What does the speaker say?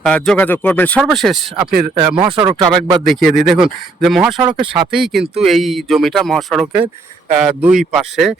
যোগাযোগ করবেন। সর্বশেষ আপনি মহাসড়কটা আরেকবার দেখিয়ে দিই। দেখুন যে মহাসড়কের সাথেই কিন্তু এই জমিটা, মহাসড়কের দুই পাশে।